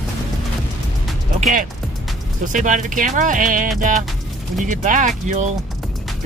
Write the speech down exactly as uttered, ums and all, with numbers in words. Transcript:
Okay, so say bye to the camera, and uh, when you get back, you'll